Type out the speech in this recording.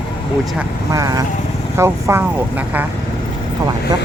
บูชามาเข้าเฝ้านะคะ ถวายพระ